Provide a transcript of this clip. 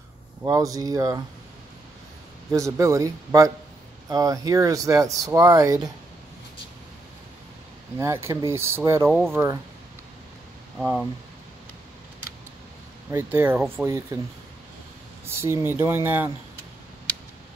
Lousy visibility, but here is that slide, and that can be slid over right there. Hopefully you can see me doing that.